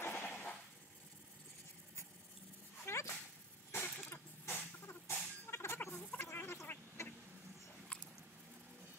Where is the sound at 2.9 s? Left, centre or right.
Left.